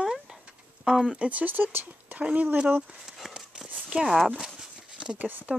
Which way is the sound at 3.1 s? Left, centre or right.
Centre.